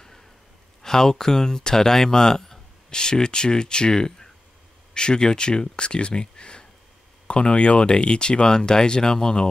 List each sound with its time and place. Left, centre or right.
0.8 s speech: centre